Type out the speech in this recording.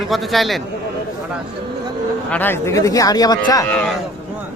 কত চাইলেন? 28। দেখি দেখি, আড়িয়া বাচ্চা।